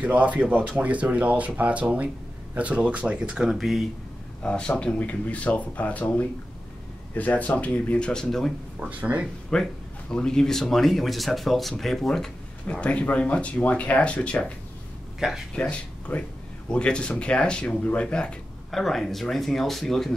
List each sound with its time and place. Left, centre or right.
0.0 s speech: right
3.4 s speech: centre
4.4 s speech: centre
8.1 s speech: centre
8.7 s speech: right
9.5 s speech: centre
12.8 s speech: left
15.1 s a man's voice: centre
15.7 s speech: centre
18.7 s speech: centre